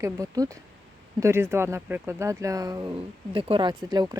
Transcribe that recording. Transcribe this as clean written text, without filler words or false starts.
Бо тут до Різдва, наприклад, да, для декорації, для украшення.